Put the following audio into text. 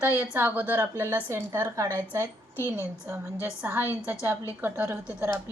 आता याचा अगोदर आपल्याला सेंटर काढायचा आहे 3 इंच, म्हणजे 6 इंचाची आपली कटोरी होती तर आपली.